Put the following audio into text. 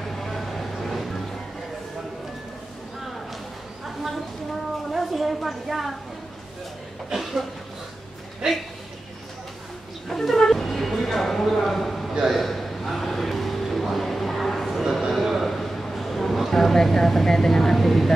Ya, ya. Baik, terkait dengan aktivitas.